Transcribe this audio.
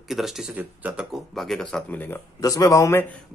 की दृष्टि से जातक को भाग्य का साथ मिलेगा। 10वें भाव में